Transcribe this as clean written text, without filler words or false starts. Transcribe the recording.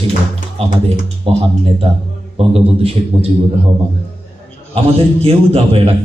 আমাদের মহান নেতা বঙ্গবন্ধু শেখ মুজিবুর রহমান। আমাদের কেউ দাবায় রাখতে।